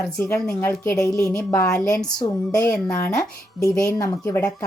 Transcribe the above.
എനർജികൾ നിങ്ങൾക്കിടയിൽ ഇനി ബാലൻസ് ഉണ്ട് എന്നാണ് ഡിവൈൻ നമുക്കിവിടെ.